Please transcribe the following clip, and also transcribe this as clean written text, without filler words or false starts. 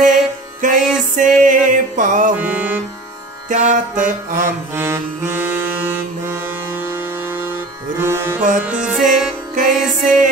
कैसे पाहू त्यात आम्ही लीन, रूप तुझे कैसे.